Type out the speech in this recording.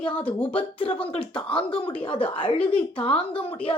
உபத்திரவங்கள் தாங்க முடியாது, அழுகை தாங்க முடியாது.